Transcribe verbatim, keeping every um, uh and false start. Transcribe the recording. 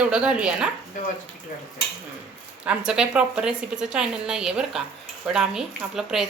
एवढं घालूया ना. गव्हाचं पीठ घालायचं. आमचं काही प्रॉपर रेसिपीचं चॅनल नाही आहे बरं का, पण आम्ही आपला प्रयत्न.